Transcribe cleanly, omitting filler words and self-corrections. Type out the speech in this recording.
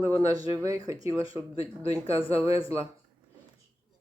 Вона живе і хотіла, щоб донька завезла.